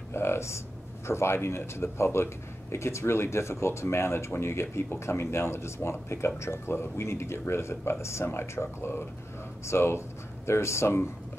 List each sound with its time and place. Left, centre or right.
0.1 s speech: left